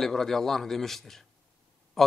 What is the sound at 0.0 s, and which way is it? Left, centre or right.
A man's voice, centre.